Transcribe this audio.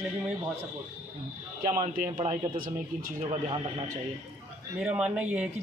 ने भी मुझे बहुत सपोर्ट किया। क्या मानते हैं पढ़ाई करते समय किन चीज़ों का ध्यान रखना चाहिए? मेरा मानना ये है कि।